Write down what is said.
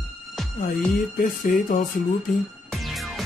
Aí, perfeito, Ralph Looping.